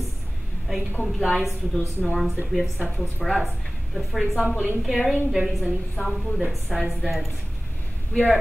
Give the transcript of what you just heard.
It complies to those norms that we have settled for us. But for example, in caring, there is an example that says that we are.